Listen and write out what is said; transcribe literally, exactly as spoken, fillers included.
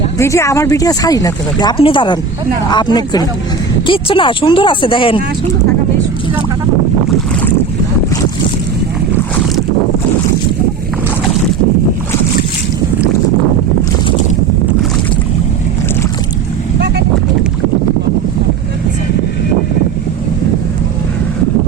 Video আমার video ছাড়ি না তো ভাবি, আপনি দাঁড়ান, আপনি করি কিচ্ছু না, সুন্দর আছে দেখেন।